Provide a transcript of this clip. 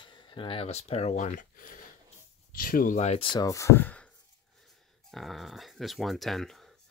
And I have a spare one, two lights of this 110.